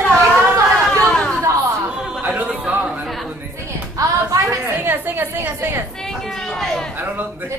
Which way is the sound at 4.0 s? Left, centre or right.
Right.